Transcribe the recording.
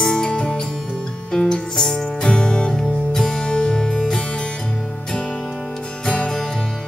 (no speech)